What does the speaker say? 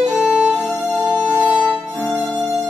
(no speech)